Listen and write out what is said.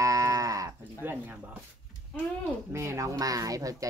เพื่อนนี่ครับบ่ แม่น้องไม้เพิ่นใจ